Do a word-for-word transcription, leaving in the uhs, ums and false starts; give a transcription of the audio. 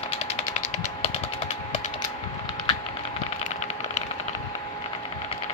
(no speech)